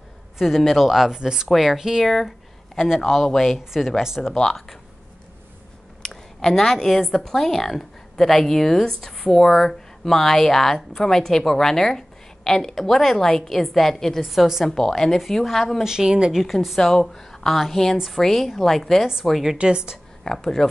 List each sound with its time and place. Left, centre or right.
0.4 s a woman's voice: centre
1.1 s a woman's voice: centre
1.5 s a woman's voice: centre
2.1 s a sound: centre
3.0 s a woman's voice: centre
3.5 s a woman's voice: centre
4.3 s a woman's voice: centre
6.0 s a woman's voice: centre
14.2 s a woman's voice: centre
14.7 s a woman's voice: centre
15.8 s a woman's voice: centre
19.6 s a woman's voice: right
20.3 s a woman's voice: centre